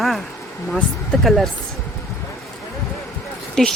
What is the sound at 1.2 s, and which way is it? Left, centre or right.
Speech, centre.